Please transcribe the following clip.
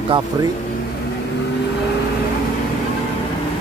Kapri.